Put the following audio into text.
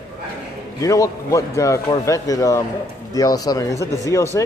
Do you know what Corvette did DLS on? Is it the Z06?